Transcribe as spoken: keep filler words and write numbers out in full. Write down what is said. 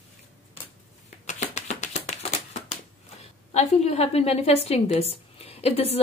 I feel you have been manifesting this. If this is